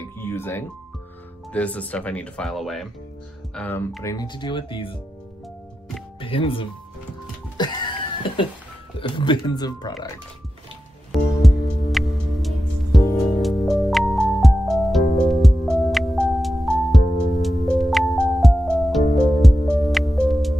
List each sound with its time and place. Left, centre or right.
0.2 s music: centre
1.5 s speech: centre
6.2 s speech: centre
7.5 s music: centre
9.0 s speech: centre
11.1 s music: centre